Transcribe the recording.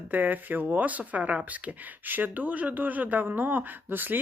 Де філософи арабські ще дуже-дуже давно досліджували.